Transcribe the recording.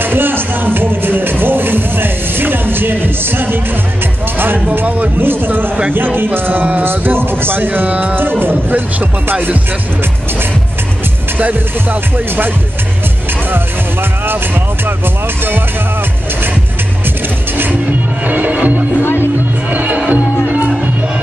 Klaarstaan volgende partij Fidan Jim Sadik en Mustafa Yagit van Sport City Tilburg. 20e partij, de 16e. Zijn er in totaal 52. Ja, jongen, lange avond, altijd balans en lange avond.